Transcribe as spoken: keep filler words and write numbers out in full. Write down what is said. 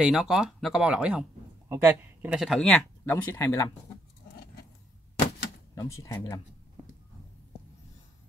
Thì nó có nó có báo lỗi không? Ok, chúng ta sẽ thử nha. Đóng sheet hai mươi lăm. Đóng sheet hai mươi lăm.